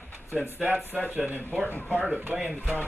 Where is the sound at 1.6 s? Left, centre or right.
Left.